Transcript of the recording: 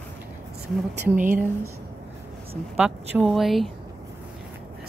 Some little tomatoes, some bok choy.